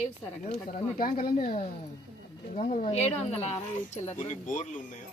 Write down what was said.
లేవు సార్ అక్కడ. సార్, అన్ని ట్యాంకర్లన్నీ దొంగలు. 760 చిల్లర. కొన్ని బోర్లు ఉన్నాయా?